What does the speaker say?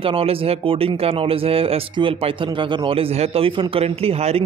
का नॉलेज है, कोडिंग का नॉलेज है, SQL Python का अगर नॉलेज है, तो अभी friend currently hiring.